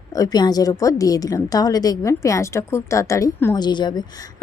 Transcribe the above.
ওই পেঁয়াজের ওপর দিয়ে দিলাম। তাহলে দেখবেন পেঁয়াজটা খুব তাড়াতাড়ি মজে যাবে।